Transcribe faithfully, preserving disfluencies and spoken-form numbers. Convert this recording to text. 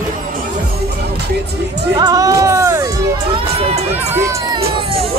Ahoy!